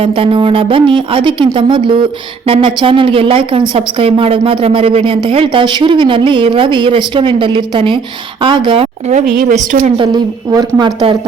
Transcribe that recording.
ಅಂತ ನೋಡೋಣ ಬನ್ನಿ. ಅದಕ್ಕಿಂತ ಮೊದಲು ನನ್ನ ಚಾನಲ್ಗೆ like and subscribe ಮಾಡೋದು ಮಾತ್ರ ಮರಿಬೇಡಿ ಅಂತ ಹೇಳ್ತಾ, ಶುರುವಿನಲ್ಲಿ ರವಿ ರೆಸ್ಟೋರೆಂಟಲ್ಲಿ ಇರ್ತಾನೆ. ಆಗ ರವಿ ರೆಸ್ಟೋರೆಂಟಲ್ಲಿ ವರ್ಕ್ ಮಾಡ್ತಾ ಇರ್ತಾನೆ.